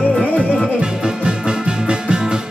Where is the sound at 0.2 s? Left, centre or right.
Left.